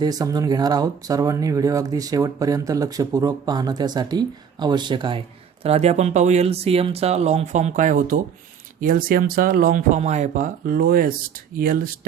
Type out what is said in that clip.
समजून घेणार आहोत. सर्वांनी व्हिडिओ अगदी शेवटपर्यंत लक्षपूर्वक पाहणं त्यासाठी आवश्यक आहे. तर आधी आपण पाहू LCMचा लाँग फॉर्म काय होतो. LCMचा लाँग फॉर्म आहे पहा, लोएस्ट, एल.